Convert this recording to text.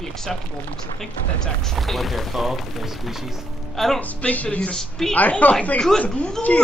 Be acceptable because I think that that's actually what they're called, their species. I don't think that it's a species. Oh my good lord!